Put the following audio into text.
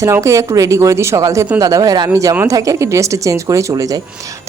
না, ওকে একটু রেডি করে দিই সকাল থেকে। তোমার দাদাভাইয়ের আমি যেমন থাকি আর কি, ড্রেসটা চেঞ্জ করে চলে যাই।